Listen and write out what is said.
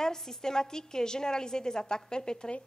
Systématique et généralisé des attaques perpétrées.